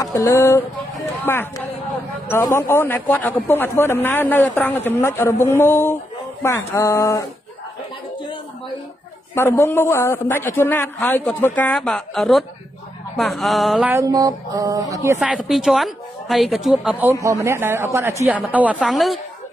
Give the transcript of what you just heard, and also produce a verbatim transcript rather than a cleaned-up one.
ទៅលើបាទបងប្អូនដែលគាត់កំពុងធ្វើដំណើរនៅត្រង់ចំណុចរង្វង់មូលបាទអឺបាទរង្វង់មូលសម្ដេចជួនណាត ហើយក៏ធ្វើការបាទរត់បាទឡើងមកអគារសែសិបពីរជាន់ ហើយក៏ជួបបងប្អូនប្រុសម្នាក់ដែលគាត់ជាម៉ូតូអាសង់នេះ។